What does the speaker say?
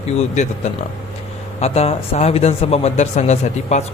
येऊ देतात त्यांना. आता 6 विधानसभा मतदारसंघासाठी 5.